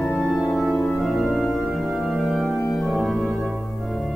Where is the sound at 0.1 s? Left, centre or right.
Centre.